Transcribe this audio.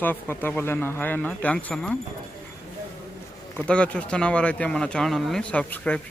Of Kothapalli అన్న, hi అన్న, thanks అన్న. కొత్తగా చూస్తున్న వారైతే మన ఛానల్ని సబ్స్క్రైబ్.